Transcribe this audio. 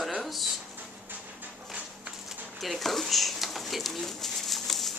Photos. Get a coach. Get me.